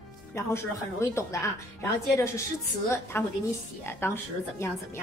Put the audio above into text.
然后是很容易懂的啊。然后接着是诗词，他会给你写当时怎么样怎么样。